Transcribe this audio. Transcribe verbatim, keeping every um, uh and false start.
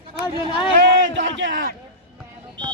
ए,